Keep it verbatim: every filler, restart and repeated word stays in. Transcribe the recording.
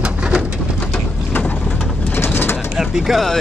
La, la picada de